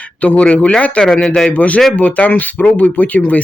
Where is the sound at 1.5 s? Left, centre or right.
Left.